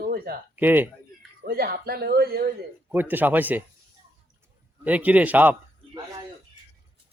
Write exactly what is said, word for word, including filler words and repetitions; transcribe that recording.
কে? ওই যে হাত নামে, ওই যে ওই যে। কইতে সাপ আইছে। এ কিরে সাপ?